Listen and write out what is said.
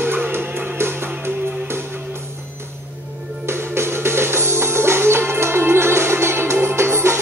When you call my name, it's like.